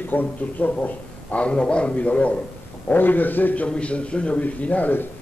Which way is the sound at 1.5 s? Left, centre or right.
Centre.